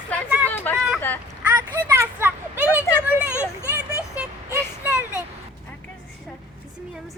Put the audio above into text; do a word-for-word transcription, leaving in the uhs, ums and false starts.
Sen çıkmaya başladı. Arkadaşlar birinci bunu istemişti işleri. Arkadaşlar, bizim yanımıza.